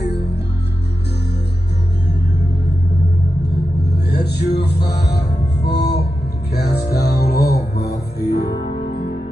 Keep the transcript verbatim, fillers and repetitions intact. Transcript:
Let your fire fall and cast out all my fear.